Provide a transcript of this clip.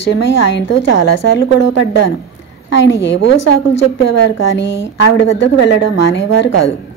విషయమై ఆయనతో చాలాసార్లు గొడవపడ్డాను. ఆయన ఏవో సాకులు చెప్పేవారు కానీ ఆవిడ వద్దకు వెళ్ళడం మానేవారు కాదు.